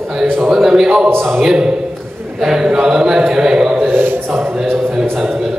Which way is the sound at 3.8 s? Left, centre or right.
Right.